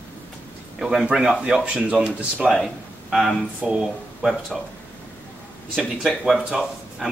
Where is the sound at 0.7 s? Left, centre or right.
Centre.